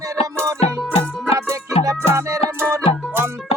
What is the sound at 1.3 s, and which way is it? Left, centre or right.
Music, right.